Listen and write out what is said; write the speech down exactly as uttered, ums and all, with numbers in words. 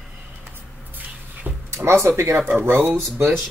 I'm also picking up a rose bush.